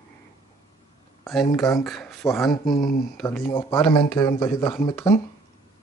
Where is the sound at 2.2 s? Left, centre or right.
Centre.